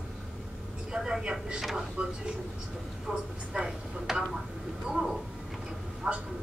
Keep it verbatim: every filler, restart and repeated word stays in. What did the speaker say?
И когда я пришла к платежу, чтобы просто вставить в банкомат купюру, я поняла, что